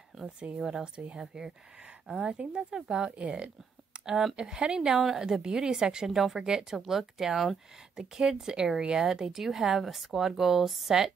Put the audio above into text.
Let's see, what else do we have here? I think that's about it. If heading down the beauty section, don't forget to look down the kids area. They do have a Squad Goals set.